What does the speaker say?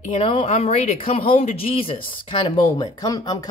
I'm ready to come home to Jesus kind of moment. I'm